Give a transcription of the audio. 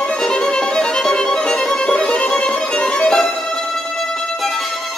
(no speech)